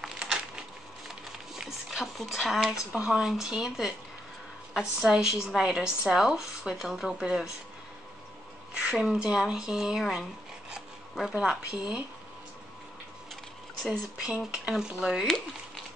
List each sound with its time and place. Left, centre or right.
0.2 s a sound: centre
1.6 s speech: centre
8.9 s speech: centre
11.3 s speech: centre
14.3 s speech: right